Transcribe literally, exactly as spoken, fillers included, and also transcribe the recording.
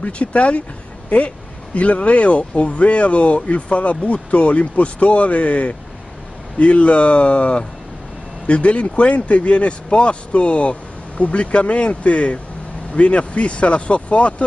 Pubblicitari e il reo, ovvero il farabutto, l'impostore, il, il delinquente viene esposto pubblicamente, viene affissa la sua foto.